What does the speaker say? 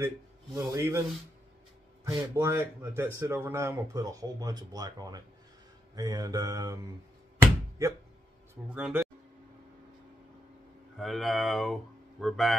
It a little even, paint it black, let that sit overnight. We'll put a whole bunch of black on it. And yep, that's what we're gonna do. Hello, we're back.